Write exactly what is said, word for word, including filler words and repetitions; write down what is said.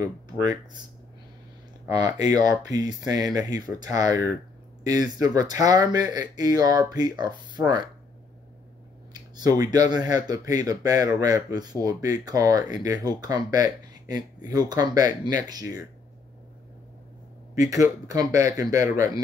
Bricks, uh, A R P saying that he's retired. Is the retirement at A R P a front? So he doesn't have to pay the battle rappers for a big card, and then he'll come back and he'll come back next year. Because come back and battle rap.